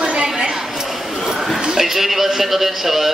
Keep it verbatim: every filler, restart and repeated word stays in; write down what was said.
はい、じゅうにばん線の電車は。